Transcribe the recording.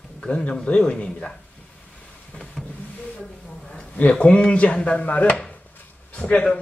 그런 정도의 의미입니다. 예, 공제한다는 말은 together.